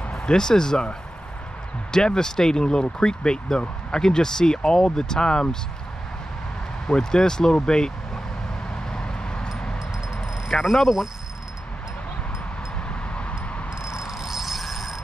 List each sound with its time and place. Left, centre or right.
0.1 s speech: centre
6.9 s speech: centre
8.9 s vehicle: left
10.6 s speech: centre
13.1 s a sound: left
14.0 s a sound: centre